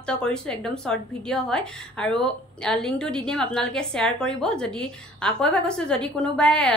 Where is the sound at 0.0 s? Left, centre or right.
Centre.